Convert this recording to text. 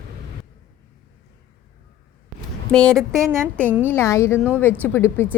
നേരത്തെ ഞാൻ തെങ്ങിലായിരുന്നു വെച്ച് പിടിപ്പിച്ചിരുന്നത്.